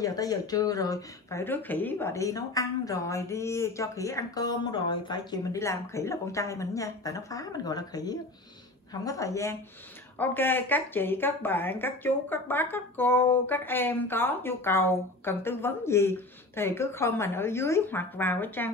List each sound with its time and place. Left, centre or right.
0.0 s speech: centre